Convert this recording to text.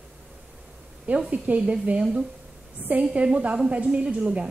Eu fiquei devendo sem ter mudado um pé de milho de lugar.